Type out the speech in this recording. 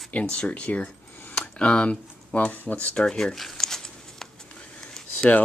Insert here. Well, let's start here. So,